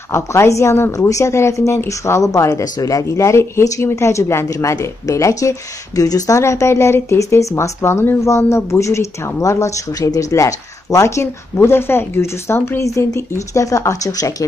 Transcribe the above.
Abxaziyanın Rusiya tərəfindən işğalı barədə söylədikləri heç kimi təəccübləndirmədi. Belə ki, Gürcüstan rəhbərləri tez-tez Moskvanın ünvanına bu cür ittihamlarla çıxış edirdilər. Lakin bu dəfə Gürcüstan prezidenti ilk dəfə açıq şəkildə